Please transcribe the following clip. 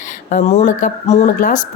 3 cup 3 class.